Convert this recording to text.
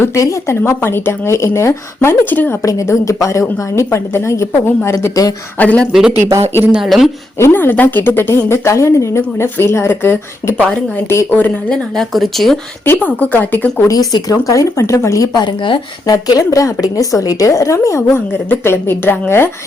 தெரியாதனமா பண்ணிட்டாங்க, என்ன மன்னிச்சிடு அப்படின்னதும், இங்க பாரு உங்க அண்ணி பண்ணதெல்லாம் எப்பவும் மறந்துட்டு அதெல்லாம் விடு தீபா, இருந்தாலும் என்னாலதான் கிட்டத்தட்ட இந்த கல்யாணம் நின்று போன ஃபீலா இருக்கு. இங்க பாருங்க ஆண்டி, ஒரு நல்ல நாளா குறிச்சு தீபாவுக்கும் கார்த்திக்கும் கூடிய சீக்கிரம் கல்யாணம் பண்ற வழியை பாருங்க, நான் கிளம்புறேன் அப்படின்னு சொல்லிட்டு ரம்யாவும் அங்கிருந்து கிளம்பிடுறாங்க.